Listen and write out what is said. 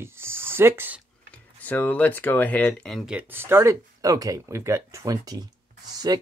6. So let's go ahead and get started. Okay, we've got 26.